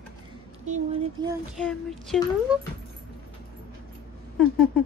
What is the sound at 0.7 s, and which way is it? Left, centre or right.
Speech, centre.